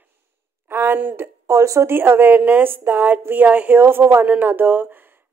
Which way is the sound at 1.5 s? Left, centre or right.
Right.